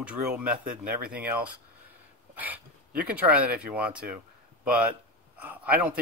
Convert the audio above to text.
Drill method and everything else. You can try that if you want to, but I don't think.